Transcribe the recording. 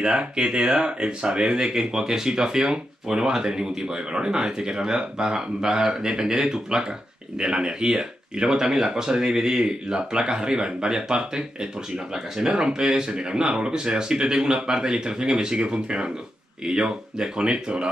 Que te da el saber de que en cualquier situación pues no vas a tener ningún tipo de problema, que en realidad va a depender de tus placas, de la energía. Y luego también la cosa de dividir las placas arriba en varias partes es por si una placa se me rompe, se me cae un árbol, lo que sea, siempre tengo una parte de la instalación que me sigue funcionando. Y yo desconecto la